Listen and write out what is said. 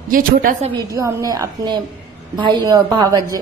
ये छोटा सा वीडियो हमने अपने भाई और भावज।